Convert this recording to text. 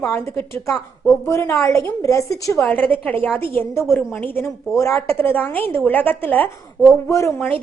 வாழ்ந்துகிட்டு இருக்கான். ஒவ்வொரு நாளையும் ரசிச்சு வாழ்றது கிடையாது எந்த ஒரு மனிதனும். போராட்டத்துல தாங்க இந்த உலகத்துல ஒவ்வொரு மனிதனும்.